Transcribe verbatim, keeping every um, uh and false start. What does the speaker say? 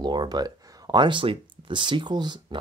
Lore, but honestly, the sequels, not